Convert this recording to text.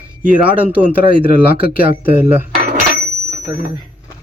ಈ ರಾಡ್ ಅಂತೂ ಒಂಥರ ಇದ್ರಲ್ಲಿ ಹಾಕೋಕ್ಕೆ ಆಗ್ತಾ ಇಲ್ಲ. ತಡೀರಿ.